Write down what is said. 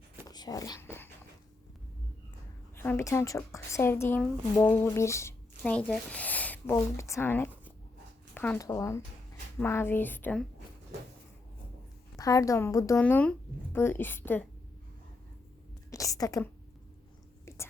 Şöyle. Sonra bir tane çok sevdiğim bol bir neydi? Bol bir tane pantolon. Mavi üstüm. Pardon, bu donum, bu üstü. İkisi takım. Bir tane.